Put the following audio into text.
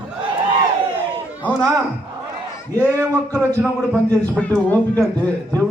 అవునా? ఏ ఒక్కరు వచ్చినా కూడా పని చేసి పెట్టే ఓపిక దేవుడు.